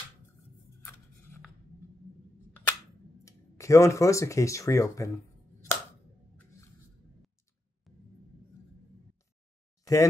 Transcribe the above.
Peel and close the case free open. Then